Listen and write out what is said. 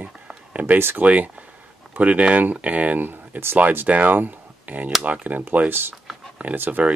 And basically put it in and it slides down and you lock it in place, and it's a very